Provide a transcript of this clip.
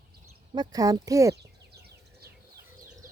มะขามเทศ